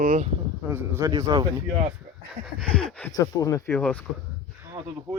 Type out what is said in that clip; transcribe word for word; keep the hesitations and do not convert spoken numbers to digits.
Залізав. Це фіаско. Це повне фіаско. А, тут.